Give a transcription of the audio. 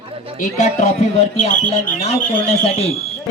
एका ट्रॉफीवरती आपलं नाव कोरण्यासाठी.